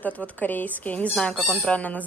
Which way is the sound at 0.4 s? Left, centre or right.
Centre.